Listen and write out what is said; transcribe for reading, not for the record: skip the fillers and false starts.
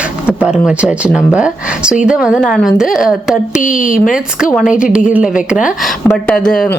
பாருங்க, வச்சாச்சு நம்ம. ஸோ இதை வந்து நான் வந்து 30 மினிட்ஸ்க்கு 180 டிகிரியில் வைக்கிறேன். பட் அது